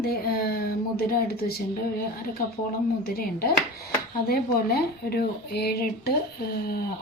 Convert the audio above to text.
മുതിര എടുത്ത് വെച്ചിട്ടുണ്ട്. ഒരു അര കപ്പോളം മുതിരയുണ്ട്. അതേപോലെ ഒരു 7-8.